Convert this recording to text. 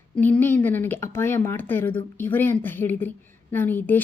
ನಿನ್ನೆಯಿಂದ ನನಗೆ ಅಪಾಯ ಮಾಡ್ತಾ ಇರೋದು ಇವರೇ ಅಂತ ಹೇಳಿದ್ರಿ. ನಾನು ಈ ದೇಶ.